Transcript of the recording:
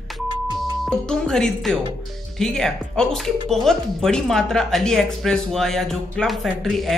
तुम खरीदते हो, ठीक है, और उसकी बहुत बड़ी मात्रा अली एक्सप्रेस हुआ या जो क्लब फैक्ट्री।